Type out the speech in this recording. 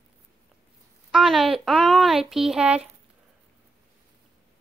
On it, Peahead.